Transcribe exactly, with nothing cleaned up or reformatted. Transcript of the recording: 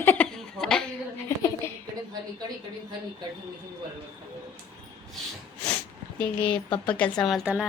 ಈಗ ಪಪ್ಪ ಕೆಲಸ ಮಾಡ್ತಾನ.